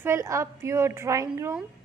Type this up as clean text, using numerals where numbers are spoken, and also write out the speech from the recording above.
Fill up your drawing room.